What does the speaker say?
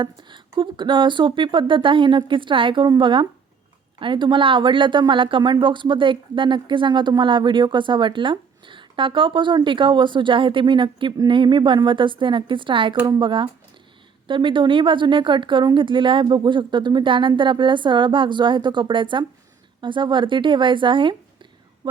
खूप सोपी पद्धत आहे, नक्कीच ट्राय करून बघा. आणि तुम्हाला आवडलं तर मला कमेंट बॉक्समध्ये एकदा नक्की सांगा तुम्हाला हा व्हिडिओ कसा वाटला. टाकाऊपासून टिकाऊ वस्तू जे आहे ते मी नक्की नेहमी बनवत असते, नक्कीच ट्राय करून बघा. तर मी दोन्ही बाजूने कट करून घेतलेलं आहे, बघू शकता तुम्ही. त्यानंतर आपल्याला सरळ भाग जो आहे तो कपड्याचा असा वरती ठेवायचा आहे.